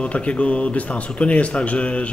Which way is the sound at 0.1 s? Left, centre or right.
Left.